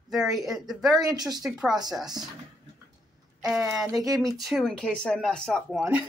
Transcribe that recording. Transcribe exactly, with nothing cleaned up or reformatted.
Very, very interesting process. And they gave me two in case I mess up one.